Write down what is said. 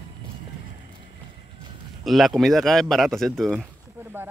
La comida acá es barata, ¿cierto? Súper barata.